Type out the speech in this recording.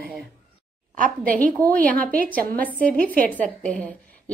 है। आप दही को यहाँ पे चम्मच से भी फेंट सकते हैं।